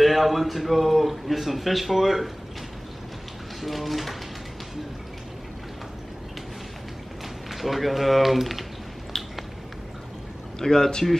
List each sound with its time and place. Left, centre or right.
0.0 s a man's voice: centre
3.6 s a man's voice: centre
7.5 s a man's voice: centre
10.6 s speech: centre